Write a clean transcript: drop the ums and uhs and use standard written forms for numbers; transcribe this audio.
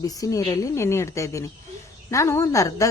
ಬಿಸಿ ನೀರಲ್ಲಿ ನೆನೆ ಇಡ್ತಾ ಇದ್ದೀನಿ. ನಾನು ಒಂದು ಅರ್ಧ.